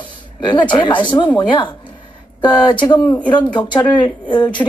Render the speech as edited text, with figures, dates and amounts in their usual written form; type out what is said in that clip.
네, 그러니까 제 알겠습니다. 말씀은 뭐냐? 그러니까 지금 이런 격차를 줄이.